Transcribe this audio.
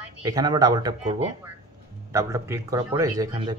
এখানে আমরা double tap করব। Double tap click করার পরে যে এখানে।